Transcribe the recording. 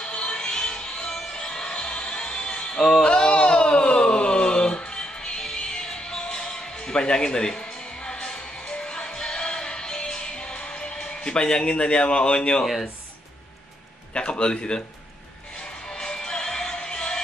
Oh. Dipanjangin tadi. Dipanjangin tadi sama Onyo. Yes. Cakep loh di situ.